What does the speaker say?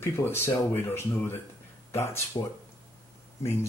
People that sell waders know that that's what means.